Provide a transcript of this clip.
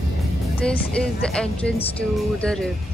This is the entrance to the river.